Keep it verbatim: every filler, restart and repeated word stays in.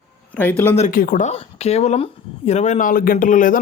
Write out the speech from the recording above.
రైతులందరికీ కూడా కేవలం ఇరవై నాలుగు గంటలు లేదా.